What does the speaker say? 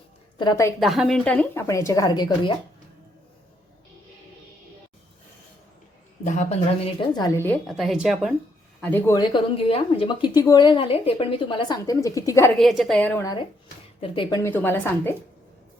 तर आता एक 10 मिनिटांनी आपण याचे घारगे करूया. 10-15 मिनिटं झालेली आहेत. आता ह्याचे आपण आधी गोळे करून घेऊया. म्हणजे मग किती गोळे झाले ते पण मी तुम्हाला सांगते, म्हणजे किती घारगे याचे तयार होणार आहे तर ते पण मी तुम्हाला सांगते.